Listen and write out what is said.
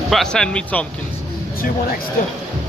That's Henry Tompkins. 2-1 Exeter.